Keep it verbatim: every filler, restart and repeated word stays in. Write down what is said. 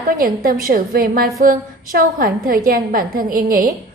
Có những tâm sự về Mai Phương sau khoảng thời gian bản thân yên nghỉ.